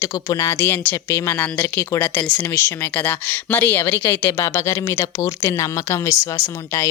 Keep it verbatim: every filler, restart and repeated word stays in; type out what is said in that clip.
పునాది అని చెప్పి మనందరికీ కూడా తెలిసిన విషయమే కదా. మరి ఎవరికైతే బాబాగారి మీద పూర్తి నమ్మకం, విశ్వాసం ఉంటాయో.